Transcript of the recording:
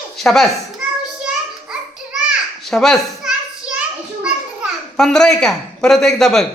शाबास. 918. शाबास. 715. 15 आहे का? परत एकदा बघ.